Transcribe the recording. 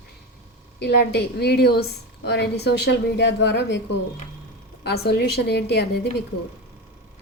ఇలాంటి videos or any social media ద్వారా మీకు ఆ సొల్యూషన్ ఏంటి అనేది మీకు.